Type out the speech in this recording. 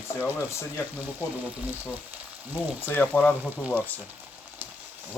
Але все ніяк не виходило, тому що, ну, цей апарат готувався.